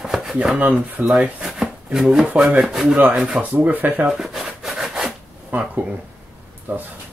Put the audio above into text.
Die anderen vielleicht im Feuerwerk oder einfach so gefächert. Mal gucken. Das.